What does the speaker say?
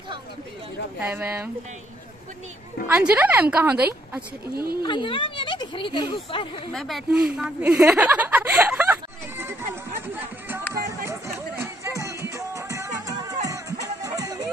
Hi ma'am. Anjana ma'am कहाँ गई? अच्छा, अंजना मैम ये नहीं दिख रही ऊपर। मैं बैठी हूँ।